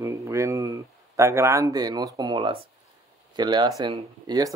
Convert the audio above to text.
Bien, está grande, no es como las que le hacen. Y esta